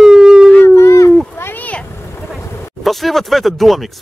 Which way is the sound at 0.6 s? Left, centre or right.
Left.